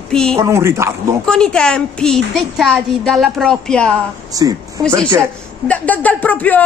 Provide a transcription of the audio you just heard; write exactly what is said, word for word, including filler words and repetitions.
Con un ritardo. Con i tempi dettati dalla propria... Sì, come si dice? Da, da, dal proprio...